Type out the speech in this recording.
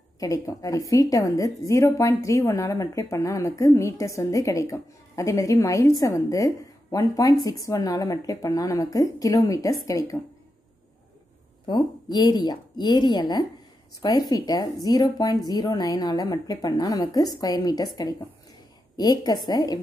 கிடைக்கும். சாரி, ஃபீட்டை வந்து 0.31ஆல் மல்டிப்ளை பண்ணால் நமக்கு மீட்டர்ஸ் வந்து கிடைக்கும். அதே மாதிரி மைல்ஸை வந்து 1.61ஆல் மல்டிப்ளை பண்ணால் நமக்கு கிலோமீட்டர்ஸ் கிடைக்கும். இப்போது ஏரியாவில் ஸ்கொயர் ஃபீட்டை 0.09ஆல் மல்டிப்ளை பண்ணால் நமக்கு ஸ்கொயர் மீட்டர்ஸ் கிடைக்கும். ஏக்கர்ஸை